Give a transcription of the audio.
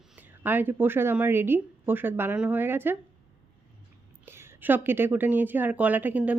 আর এই যে প্রসাদ আমার রেডি, প্রসাদ বানানো হয়ে গেছে, সব কেটে কুটে নিয়েছি। আর কলাটা কিন্তু আমি